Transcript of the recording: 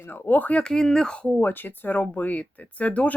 Ох, як він не хоче це робити. Це дуже.